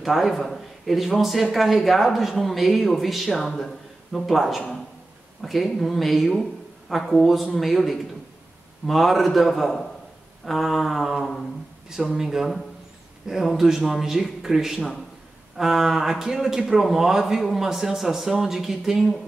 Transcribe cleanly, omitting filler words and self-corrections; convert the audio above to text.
Taiva, eles vão ser carregados no meio Vishyanda, no plasma, ok? Num meio aquoso, no meio líquido. Mardava, que se eu não me engano, é um dos nomes de Krishna. Aquilo que promove uma sensação de que tem